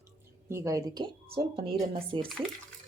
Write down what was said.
ಈಗ ಇದಕ್ಕೆ ಸ್ವಲ್ಪ ನೀರನ್ನು ಸೇರಿಸಿ.